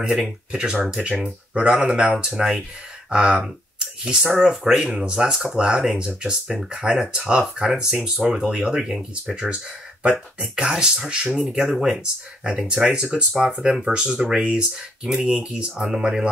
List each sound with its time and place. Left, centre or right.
0.5 s speech: centre
3.1 s speech: centre
10.4 s speech: centre